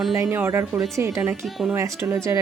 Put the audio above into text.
অনলাইনে অর্ডার করেছে, এটা নাকি কোনো অ্যাস্ট্রোলজার।